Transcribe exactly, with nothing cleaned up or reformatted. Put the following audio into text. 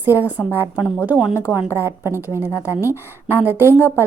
சீரக சம்பா ஆட் பண்ணும்போது ஒன்றுக்கு ஒன்றரை ஆட் பண்ணிக்க வேண்டியதான் தண்ணி. நான் அந்த தேங்காய் பால்.